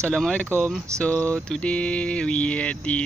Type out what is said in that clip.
Assalamualaikum. So today we at the